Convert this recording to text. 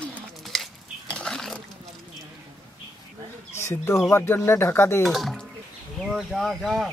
সিদ্ধ হবার জন্য ঢাকা দে। ও যা যা।